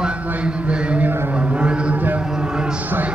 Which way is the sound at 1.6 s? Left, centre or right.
Right.